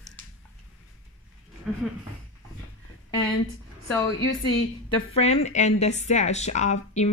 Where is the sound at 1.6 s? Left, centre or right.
Centre.